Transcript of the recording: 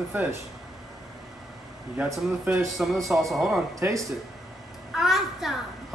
The fish. You got some of the fish, some of the salsa. Hold on, taste it. Awesome.